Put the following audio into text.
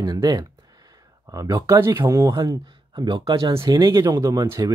있는데 몇 가지 경우 한 몇 가지 한 세네 개 정도만 제외.